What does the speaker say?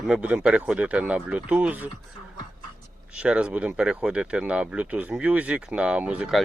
Ми будемо переходити на Bluetooth. Ще раз будемо переходити на Bluetooth Music, на музикальні.